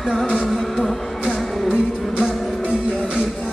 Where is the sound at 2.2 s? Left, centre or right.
Centre.